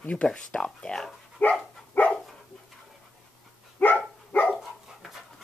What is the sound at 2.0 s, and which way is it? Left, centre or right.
Dog, left.